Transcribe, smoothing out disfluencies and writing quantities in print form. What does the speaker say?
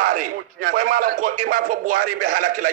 Fo i maŋ a loŋ ko, i maŋ a fo Buhari be halaki la.